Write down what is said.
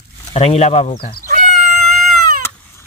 रंगीला बाबू का।